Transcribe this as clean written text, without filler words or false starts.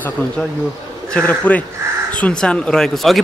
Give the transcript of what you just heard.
सक्नुहुन्छ यो क्षेत्र पुरै सुनसान रहेको छ। अघि।